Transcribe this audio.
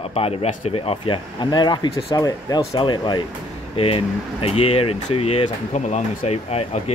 I'll buy the rest of it off you. And they're happy to sell it. They'll sell it like in a year, in 2 years. I can come along and say, I'll give